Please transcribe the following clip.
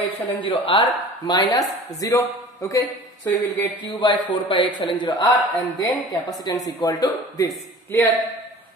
Epsilon 0 R minus 0. Okay, so you will get Q by 4 pi epsilon 0 R and then capacitance equal to this. Clear?